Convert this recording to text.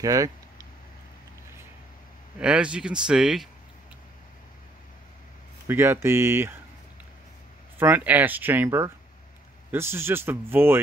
Okay. As you can see, we got the front ash chamber. This is just the void.